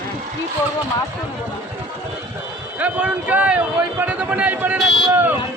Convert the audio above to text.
কি করবো, মাছ তো নেবো না। বরুণ কে ওই পারে দেবো না এই পারে রাখবো?